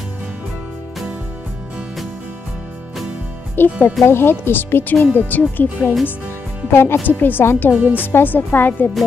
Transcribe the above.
If the playhead is between the two keyframes, then ActivePresenter will specify the